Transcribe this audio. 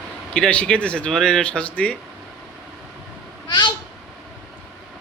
কিরা শিখাইতেছে তোমার এই শাস্তি?